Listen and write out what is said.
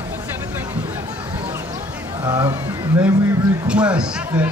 May we request that